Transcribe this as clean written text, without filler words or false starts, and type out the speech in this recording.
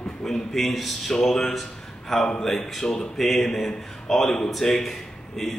With impinged shoulders, have like shoulder pain, and all it will take is